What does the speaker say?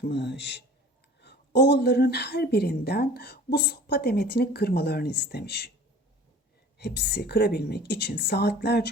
Oğullarının her birinden bu sopa demetini kırmalarını istemiş. Hepsi kırabilmek için saatlerce